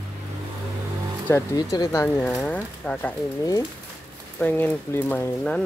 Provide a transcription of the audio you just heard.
Jadi ceritanya kakak ini pengen beli mainan,